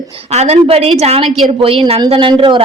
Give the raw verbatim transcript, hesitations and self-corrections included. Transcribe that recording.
அதன்படி சாணக்கியர் போய் நந்தனன்ற ஒரு